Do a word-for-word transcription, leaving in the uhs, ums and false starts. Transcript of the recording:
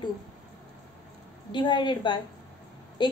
Two divided by.